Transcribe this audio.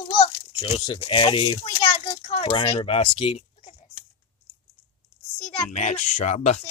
Look. Joseph Eddy. We got good cards. Brian Rabosky. Look at this. See that? Matt Schaub.